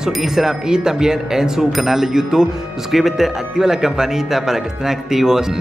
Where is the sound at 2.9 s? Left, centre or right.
Centre.